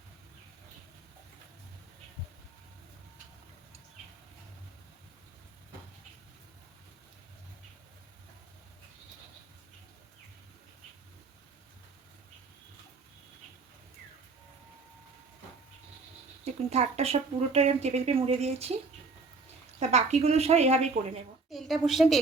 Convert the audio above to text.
দেখুন ধারটা সব পুরোটাই আমি চেপে চেপে মুড়ে দিয়েছি। তা বাকিগুলো সব এভাবেই করে নেব। তেলটা বসে।